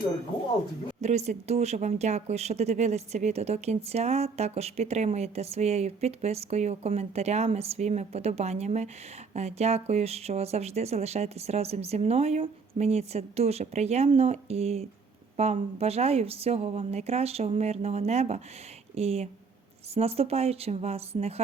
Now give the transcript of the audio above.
Друзі, дуже вам дякую, що додивились це відео до кінця. Також підтримуєте своєю підпискою, коментарями, своїми вподобаннями. Дякую, що завжди залишаєтесь разом зі мною. Мені це дуже приємно і вам бажаю всього вам найкращого, мирного неба і з наступаючим вас! Нехай